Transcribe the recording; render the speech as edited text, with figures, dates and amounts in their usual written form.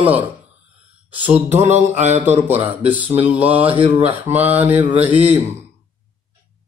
14 নং আয়াতৰ পৰা। বিছমিল্লাহিৰ ৰহমানিৰ ৰহিম।